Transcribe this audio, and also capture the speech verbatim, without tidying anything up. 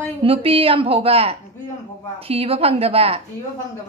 ꯅꯨꯄꯤ ꯑꯝꯐꯥꯎꯕ ꯅꯨꯄꯤ ꯑꯃ ꯐꯥꯎꯕ ꯊꯤꯕ ꯐꯪꯗꯕ꯫ ꯊꯤꯕ ꯐꯪꯗꯕ꯫